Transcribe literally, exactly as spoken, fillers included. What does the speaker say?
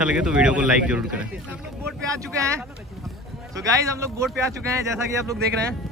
लगे तो वीडियो को लाइक जरूर करें। हम लोग बोट पे आ चुके हैं। तो गाइस हम लोग बोट पे आ चुके हैं, जैसा कि आप लोग देख रहे हैं।